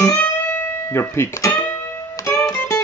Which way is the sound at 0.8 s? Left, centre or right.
Left.